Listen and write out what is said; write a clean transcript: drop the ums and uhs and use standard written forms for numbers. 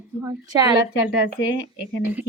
চাল। পোলার চালটা আছে এখানে।